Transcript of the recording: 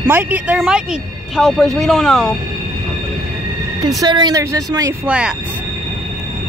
There might be helpers, we don't know. Considering there's this many flats.